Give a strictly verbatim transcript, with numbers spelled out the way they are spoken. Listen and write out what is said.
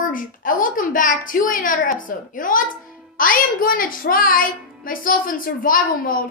And welcome back to another episode. You know what? I am going to try myself in survival mode.